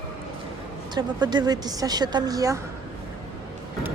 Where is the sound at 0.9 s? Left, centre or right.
Centre.